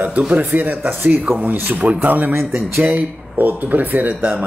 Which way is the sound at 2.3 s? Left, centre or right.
Right.